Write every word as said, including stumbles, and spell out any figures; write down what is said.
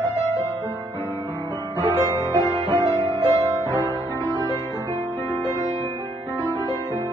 (no speech)